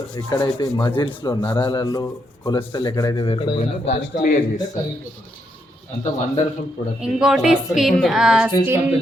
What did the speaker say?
ఎక్కడైతే మజిల్స్లో, నరాలలో కొలెస్ట్రాల్ ఎక్కడైతే పేరుకుపోయిందో దాన్ని క్లియర్ చేస్తారు. అంత వండర్ఫుల్ ప్రొడక్ట్. ఇంకోటి స్కిన్.